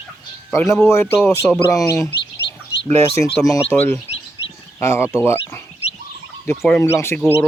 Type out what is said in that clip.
Pag nabuhay ito, sobrang blessing to mga tol. Nakakatuwa. Deform lang siguro.